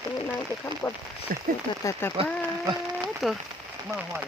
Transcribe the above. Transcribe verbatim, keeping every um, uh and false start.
นั่งจะค้ำก่อน ตาตาตาป้า ตัว มาหอด